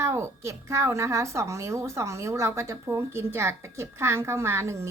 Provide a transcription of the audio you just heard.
เก็บเข้านะคะ2 นิ้ว2 นิ้วเราก็จะโค้งกินจากตะเข็บข้างเข้ามา1